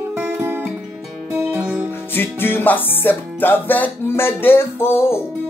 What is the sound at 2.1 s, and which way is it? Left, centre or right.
Music, left.